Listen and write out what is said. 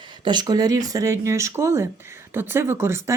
Та школярів середньої школи, то це використання.